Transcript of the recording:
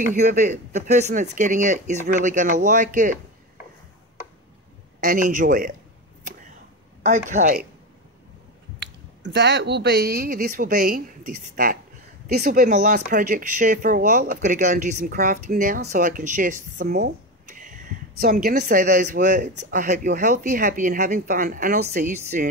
Whoever the person that's getting it is really going to like it and enjoy it. Okay. This will be my last project share for a while. I've got to go and do some crafting now so I can share some more. So I'm going to say those words. I hope you're healthy, happy, and having fun, and I'll see you soon.